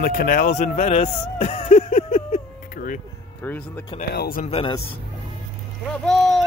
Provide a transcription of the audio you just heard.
The canals in Venice. Cruising the canals in Venice. Bravo!